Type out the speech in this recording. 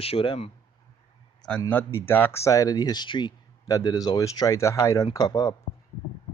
Show them, and not the dark side of the history that they is always try to hide and cover up.